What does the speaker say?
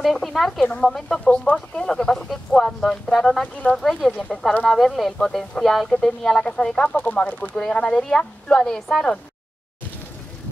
Un encinar que en un momento fue un bosque, lo que pasa es que cuando entraron aquí los reyes y empezaron a verle el potencial que tenía la casa de campo como agricultura y ganadería, lo adehesaron.